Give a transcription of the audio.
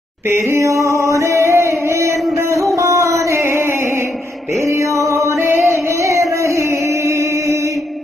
പെരിയോനേ റഹ്മാനേ, പെരിയോനേ റഹീം.